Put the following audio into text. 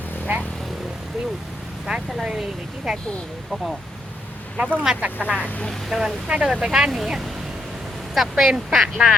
และ ริ้ว สายทะเลที่แท้ทรูโอ้โห เราเพิ่งมาจากตลาดนี่เดินถ้าเดินไปด้านนี้ จะเป็นตลา